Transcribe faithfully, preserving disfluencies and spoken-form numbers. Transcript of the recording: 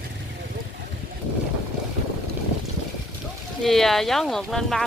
Vì gió ngược nên ba.